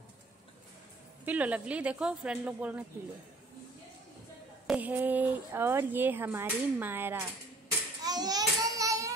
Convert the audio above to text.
P low lovely, देखो friend लोग बोल रहे हैं पी लो। है और ये हमारी मायरा।